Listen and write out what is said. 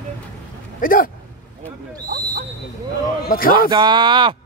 إيه ده؟ ما تخافش. واحدة.